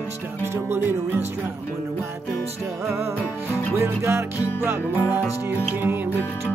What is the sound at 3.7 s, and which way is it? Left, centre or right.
Music, right.